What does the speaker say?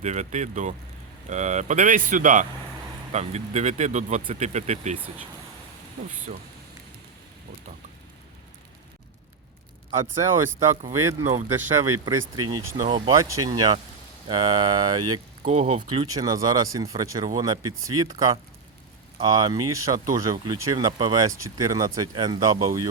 9 до. Подивись сюди. Там від 9 до 25 тисяч. Ну все. Отак. А це ось так видно в дешевий пристрій нічного бачення, якого включена зараз інфрачервона підсвітка. А Міша теж включив на PVS 14 NW.